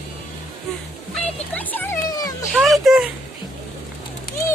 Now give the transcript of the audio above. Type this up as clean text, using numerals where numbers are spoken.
Haydi koşalım. Haydi.